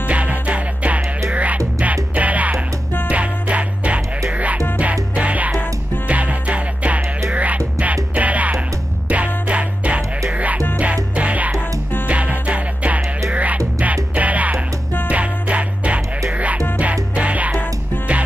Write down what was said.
(no speech)